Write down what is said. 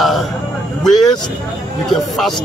Ways you can fast.